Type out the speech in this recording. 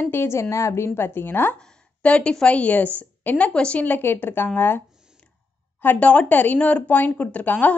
Age என்ன அப்படின்னு பார்த்தீங்கன்னா 35 இயர்ஸ். என்ன கொஸ்டினில் கேட்டிருக்காங்க? ஹர் டாட்டர், இன்னொரு பாயிண்ட் கொடுத்துருக்காங்க.